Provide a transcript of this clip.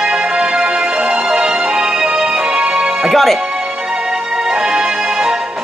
I got it!